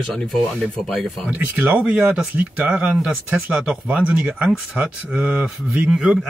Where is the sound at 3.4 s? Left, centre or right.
Right.